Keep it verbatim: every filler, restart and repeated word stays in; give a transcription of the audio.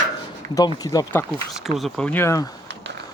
Domki dla ptaków wszystkie uzupełniłem.